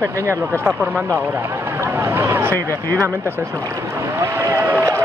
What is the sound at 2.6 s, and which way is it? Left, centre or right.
Speech, right.